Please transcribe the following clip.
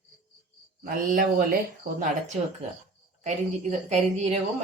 നല്ലപോലെ ഒന്ന് അടച്ചു വെക്കുക. കരിഞ്ജീരകവും.